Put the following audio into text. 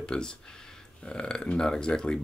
Is not exactly